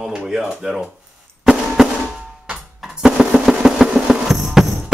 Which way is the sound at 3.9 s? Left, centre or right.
Centre.